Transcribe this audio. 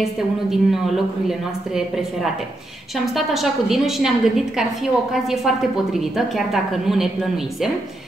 Este unul din locurile noastre preferate. Și am stat așa cu Dinu și ne-am gândit că ar fi o ocazie foarte potrivită, chiar dacă nu ne plănuisem,